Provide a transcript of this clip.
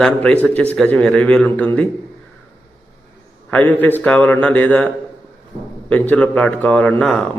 దాని ప్రైస్ వచ్చేసి గజం 20,000 ఉంటుంది. హైవే ఫేస్ కావాలన్నా లేదా వెంచర్లో ప్లాట్ కావాలన్నా.